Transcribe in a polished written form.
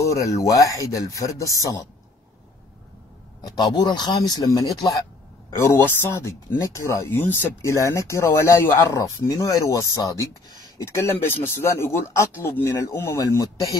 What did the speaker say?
الواحد الفرد الصمد. الطابور الخامس لما يطلع عروة الصادق، نكرة ينسب إلى نكرة ولا يعرف. من عروة الصادق؟ يتكلم باسم السودان، يقول أطلب من الأمم المتحدة.